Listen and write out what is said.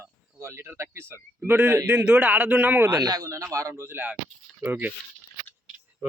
1 litre తగ్గిస్తుంది. ఇప్పుడు దీని దూడ ఆడదున్నా మగదున్నా? ఉందన్న, వారం రోజులు ఆగు. ఓకే.